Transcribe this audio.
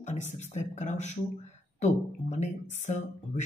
અને સબસ્ક્રાઈબ કરાવશો તો મને.